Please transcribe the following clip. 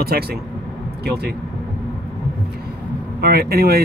Texting. Guilty. All right, anyways.